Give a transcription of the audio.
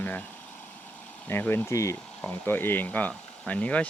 นะ ในพื้นที่ของตัวเองก็อันนี้ก็